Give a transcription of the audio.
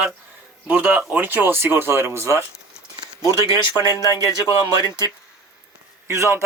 Burada 12 volt sigortalarımız var. Burada güneş panelinden gelecek olan marin tip 100 amper.